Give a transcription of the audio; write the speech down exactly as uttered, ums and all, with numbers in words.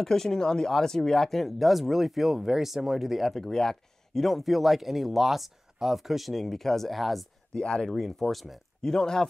Cushioning on the Odyssey React, and it does really feel very similar to the Epic React. You don't feel like any loss of cushioning because it has the added reinforcement. You don't have